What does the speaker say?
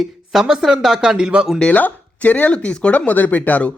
సంవత్సరం దాకా నిల్వ ఉండేలా చర్యలు తీసుకోవడం మొదలుపెట్టారు.